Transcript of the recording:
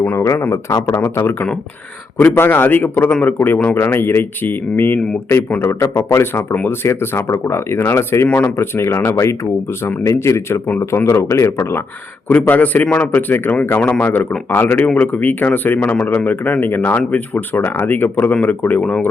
உணவுகளை நம்ம சாப்பிடாம தவிர்க்கணும். குறிப்பாக அதிக புரதம் இருக்கக்கூடிய உணவுகளான இறைச்சி, மீன், முட்டை போன்றவற்றை பப்பாளி சாப்பிடும்போது சேர்த்து சாப்பிடக்கூடாது. இதனால் செரிமான பிரச்சனைகளான வயிற்று உப்புசம், நெஞ்செரிச்சல் போன்ற தொந்தரவுகள் ஏற்படலாம். குறிப்பாக செரிமான பிரச்சனை இருக்கிறவங்க கவனமாக இருக்கணும். ஆல்ரெடி உங்களுக்கு வீக்கான செரிமான மண்டலம் இருக்குன்னா நீங்கள் நான்வெஜ் ஃபுட்ஸோட அதிக புரதம் இருக்கக்கூடிய உணவுகளோட